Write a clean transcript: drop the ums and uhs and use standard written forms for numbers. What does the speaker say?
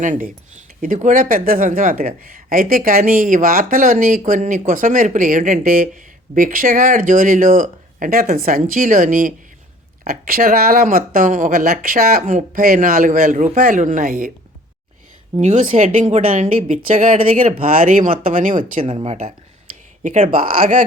అండి. ఇది కూడా పెద్ద సంచలన వార్త. అయితే కానీ ఈ వార్తలోని కొన్ని కొసమెరుపులు ఏమిటంటే, భిక్షగాడి జోలిలో అంటే అతని సంచిలోని అక్షరాల మొత్తం 1,34,000 రూపాయలు ఉన్నాయి. న్యూస్ హెడ్డింగ్ కూడా అండి, బిచ్చగాడి దగ్గర భారీ మొత్తం అని వచ్చిందనమాట. ఇక్కడ బాగా.